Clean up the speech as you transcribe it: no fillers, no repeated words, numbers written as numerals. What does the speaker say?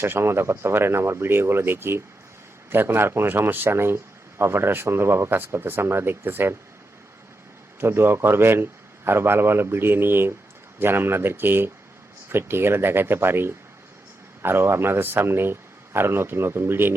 সমাধান করতে পারেন আমার ভিডিওগুলো দেখি। তো এখন আর কোনো সমস্যা নেই, অপারেটর সুন্দরভাবে কাজ করতেছে, আপনারা দেখতেছেন। তো দোয়া করবেন আরও ভালো ভালো ভিডিও নিয়ে যেন আপনাদেরকে প্র্যাকটিক্যালে দেখাইতে পারি, আরও আপনাদের সামনে আরও নতুন নতুন ভিডিও।